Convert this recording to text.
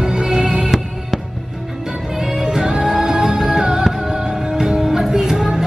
Me and let me know what's beyond.